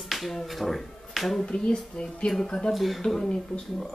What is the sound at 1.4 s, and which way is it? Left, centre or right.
Speech, left.